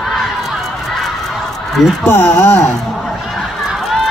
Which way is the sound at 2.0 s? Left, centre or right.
Left.